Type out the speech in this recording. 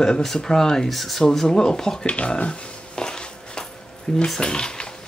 Bit of a surprise. So there's a little pocket there. Can you see?